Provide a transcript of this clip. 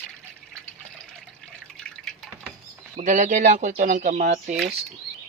Maglalagay lang ko ito ng kamatis.